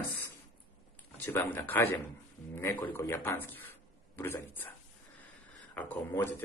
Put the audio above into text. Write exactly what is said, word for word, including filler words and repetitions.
Ću vam da kažem nekoliko japanskih brzalica. Ako možete.